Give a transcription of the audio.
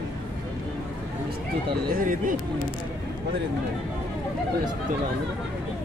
यस्तो तल्ले। यसरी हेर्ने? कसरी हेर्ने? यस्तो।